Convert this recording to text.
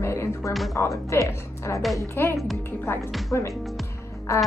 And swim with all the fish. And I bet you can if you just keep practicing swimming.